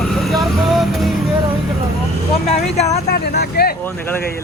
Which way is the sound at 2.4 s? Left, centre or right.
Left.